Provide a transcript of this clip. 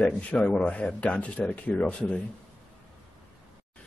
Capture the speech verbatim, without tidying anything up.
Back and show you what I have done, just out of curiosity.